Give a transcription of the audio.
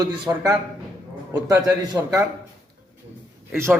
সরকার, অত্যাচারী সরকার, এই সরকার।